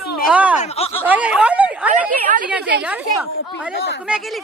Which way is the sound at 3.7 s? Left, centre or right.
Left.